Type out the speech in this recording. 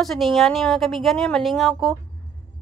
Sa ni mga kaibigan niya, malingaw ko.